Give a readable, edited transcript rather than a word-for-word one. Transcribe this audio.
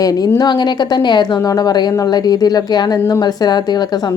ഇന്നും അങ്ങനെയൊക്കെ തന്നെയായിരുന്നു നുണ പറയുന്നുള്ള രീതിയിലൊക്കെയാണ് ഇന്നും മത്സരാർത്ഥികളൊക്കെ.